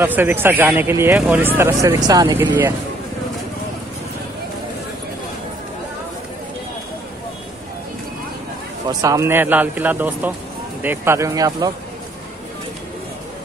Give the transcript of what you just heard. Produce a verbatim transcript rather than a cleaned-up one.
तरफ से रिक्शा जाने के लिए और इस तरफ से रिक्शा आने के लिए। और सामने है लाल किला दोस्तों, देख पा रहे होंगे आप लोग।